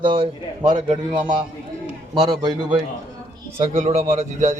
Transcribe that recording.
હોય મારા ગઢવી મામા, મારા ભૈલુભાઈ શંકરલોડા, મારા જીજાજી.